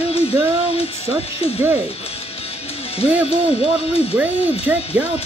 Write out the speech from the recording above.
Here we go, it's such a day. River Watery Grave, check out.